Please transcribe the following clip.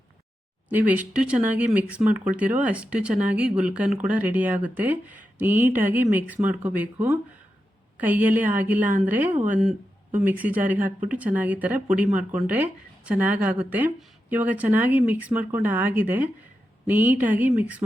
ನೀವು ಎಷ್ಟು ಚೆನ್ನಾಗಿ ಮಿಕ್ಸ್ ಮಾಡ್ಕೊಳ್ತೀರೋ ಅಷ್ಟು ಚೆನ್ನಾಗಿ ಗುಲ್ಕನ್ ಕೂಡ ರೆಡಿ ಆಗುತ್ತೆ. ನೀಟಾಗಿ ಮಿಕ್ಸ್ ಮಾಡ್ಕೋಬೇಕು. ಕೈಯಲ್ಲಿ ಆಗಿಲ್ಲ ಅಂದರೆ ಒಂದು ಮಿಕ್ಸಿ ಜಾರಿಗೆ ಹಾಕ್ಬಿಟ್ಟು ಚೆನ್ನಾಗಿ ಥರ ಪುಡಿ ಮಾಡಿಕೊಂಡ್ರೆ ಚೆನ್ನಾಗಾಗುತ್ತೆ. ಇವಾಗ ಚೆನ್ನಾಗಿ ಮಿಕ್ಸ್ ಮಾಡ್ಕೊಂಡು ಆಗಿದೆ. ನೀಟಾಗಿ ಮಿಕ್ಸ್.